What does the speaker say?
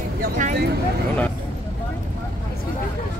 Hold on.